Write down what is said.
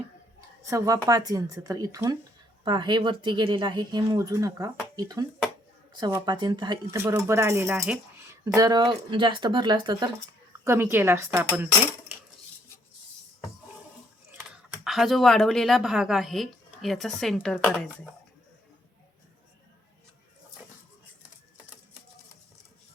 5.25 inch. तर इथून पहा, हे वरती गेलेलं आहे, हे मोजू नका. इथून 5.25 इंच हा इथं बरोबर आलेला आहे. जर जास्त भरलं असतं तर कमी केलं असतं आपण ते. हा जो वाढवलेला भाग आहे याचा सेंटर करायचा आहे.